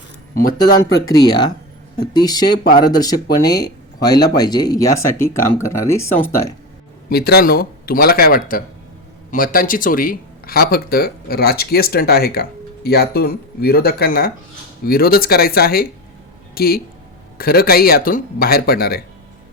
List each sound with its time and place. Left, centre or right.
0.7 s speech: left
1.0 s speech: centre
7.1 s speech: left